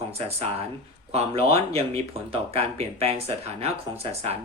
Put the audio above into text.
ของสสาร ความร้อนยังมีผลต่อการเปลี่ยนแปลงสถานะของสสาร